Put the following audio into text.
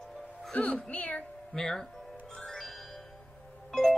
Ooh, mirror. Mirror.